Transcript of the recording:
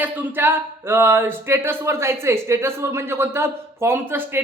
तुमच्या स्टेटसवर जायचंय. स्टेटसवर म्हणजे कोणतं फॉर्मचं.